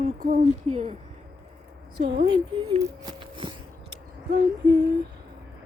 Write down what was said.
Come here. So I'm here. Come here.